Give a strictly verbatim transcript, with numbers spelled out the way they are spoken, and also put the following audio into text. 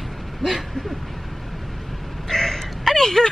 Anywho.